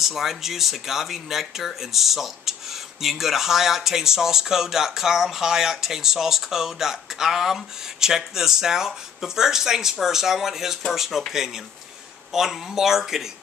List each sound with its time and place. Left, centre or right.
0.1 s speech: centre